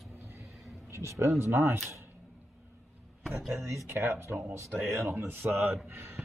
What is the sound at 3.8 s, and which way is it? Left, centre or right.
Speech, right.